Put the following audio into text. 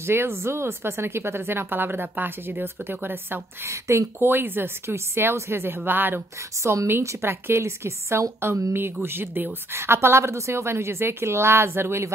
Jesus, passando aqui para trazer uma palavra da parte de Deus para o teu coração. Tem coisas que os céus reservaram somente para aqueles que são amigos de Deus. A palavra do Senhor vai nos dizer que Lázaro, ele vai